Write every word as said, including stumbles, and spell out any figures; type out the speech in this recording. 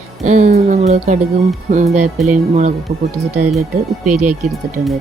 നമ്മൾ കടുകും വേപ്പിലയും മുളകൊക്കെ പൊട്ടിച്ചിട്ട് അതിലിട്ട് ഉപ്പേരിയാക്കി എടുത്തിട്ടുണ്ട്.